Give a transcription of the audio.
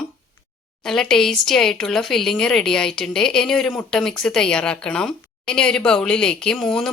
നല്ല ടേസ്റ്റി ആയിട്ടുള്ള filling ready ആയിട്ടുണ്ട്. ഇനി ഒരു മുട്ട മിക്സ് തയ്യാറാക്കണം. ഇനി ഒരു ബൗളിലേക്ക് 3